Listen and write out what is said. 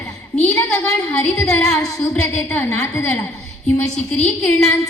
नीलगगन हरित धरा शुभ्रतेत नाथ दला, हिमशिखरी किरणांचा.